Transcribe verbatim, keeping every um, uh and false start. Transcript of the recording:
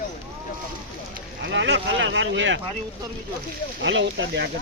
હાલો હાલો, colour સારું હે. હાલો, ઉતાર દે આગળ.